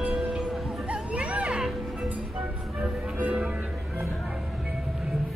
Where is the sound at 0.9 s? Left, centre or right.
Right.